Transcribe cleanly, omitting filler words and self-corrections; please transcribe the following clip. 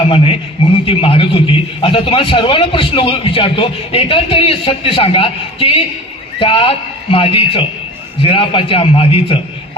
नये म्हणून ती मारत होती. आता तुम्हाला सर्वांना प्रश्न विचारतो, एकांतरी सत्य सांगा की त्या मादीचं, जिराफाच्या मादीचं.